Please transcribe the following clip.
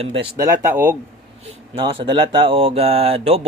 Best dala ta og, no, so dala ta og double.